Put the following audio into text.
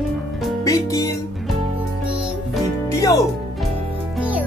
Bikin video.